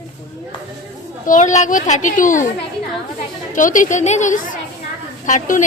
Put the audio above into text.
তোর লাগবে 32, 34, তোর নে 34, 32 নে।